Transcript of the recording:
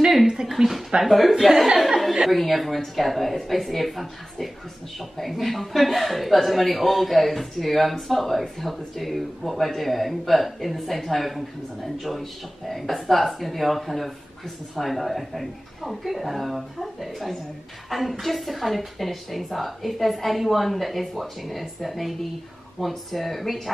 It's like, can we do both? Both? Yeah. Bringing everyone together. It's basically a fantastic Christmas shopping. Oh, perfect. But the money all goes to Sparkworks to help us do what we're doing. But in the same time, everyone comes and enjoys shopping. So that's going to be our kind of Christmas highlight, I think. Oh, good. Perfect. I know. And just to kind of finish things up, if there's anyone that is watching this that maybe wants to reach